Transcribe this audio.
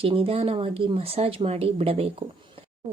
ನಿಧಾನವಾಗಿ ಮಸಾಜ್ ಮಾಡಿ ಬಿಡಬೇಕು.